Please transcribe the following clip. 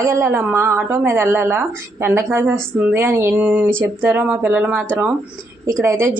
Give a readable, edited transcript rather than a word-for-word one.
వెళ్ళాలమ్మా, auto మీద వెళ్ళాలా, ఎండ కాసేస్తుంది అని ఎన్ని చెప్తారో మా పిల్లలు మాత్రం. ఇక్కడైతే.